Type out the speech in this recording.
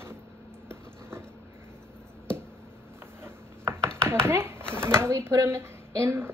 Okay, now we put them in